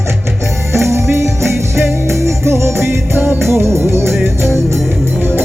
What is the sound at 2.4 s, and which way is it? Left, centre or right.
Music, right.